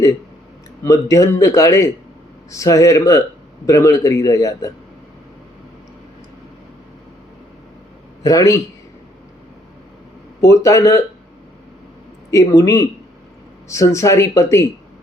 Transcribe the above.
મધ્યાહ્ન કાળે શહેરમાં ભ્રમણ કરી રહ્યા હતા. રાણી પોતાના એ મુનિ સંસારી પતિ.